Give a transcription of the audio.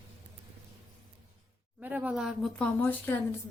Merhabalar, mutfağıma hoş geldiniz.